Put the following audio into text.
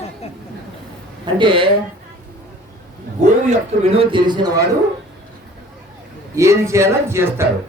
అంటే గోవు యొక్క విలువ తెలిసిన వాడు ఏది చేయాలో అది చేస్తాడు.